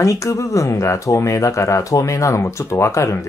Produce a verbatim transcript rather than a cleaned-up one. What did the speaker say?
果肉部分が透明だから、透明なのもちょっとわかるんで。